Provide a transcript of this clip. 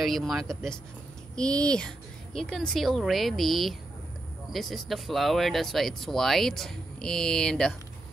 You market this. You can see already. This is the flower, that's why it's white. And